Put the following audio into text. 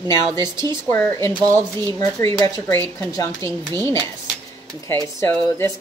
Now, this T-square involves the Mercury retrograde conjuncting Venus. Okay, so this